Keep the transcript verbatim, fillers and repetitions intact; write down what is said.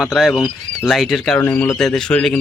মাত্রা এবং লাইটের কারণে মূলত এদের শরীরে কিন্তু।